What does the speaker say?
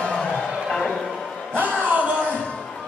Ah, boy.